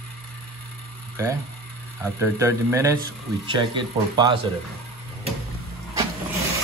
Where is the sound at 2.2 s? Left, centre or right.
Centre.